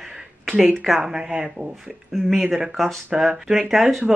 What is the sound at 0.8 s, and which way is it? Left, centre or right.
Speech, centre.